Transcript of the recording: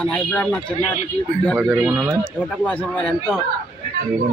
నాయీబ్రాహ్మణ చిన్నారులకి, విద్యార్థులకి ఇవ్వటం కోసం వారు ఎంతో.